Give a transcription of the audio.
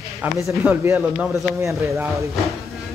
A mí se me olvidan los nombres, son muy enredados, digo.